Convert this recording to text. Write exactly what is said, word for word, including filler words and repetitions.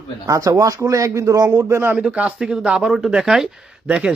আচ্ছা, ওয়াশ করলে এক বিন্দু রং উঠবে না। আমি তো কাছ থেকে যদি আবারও একটু দেখাই, দেখেন।